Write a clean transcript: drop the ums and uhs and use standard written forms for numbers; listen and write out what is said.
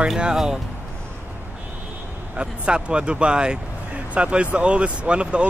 Are now at Satwa, Dubai. Satwa is the oldest, one of the oldest.